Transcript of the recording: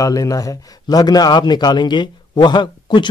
लेना है। लग्न आप निकालेंगे वह कुछ।